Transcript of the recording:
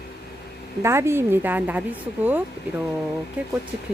나비입니다. 나비수국 이렇게 꽃이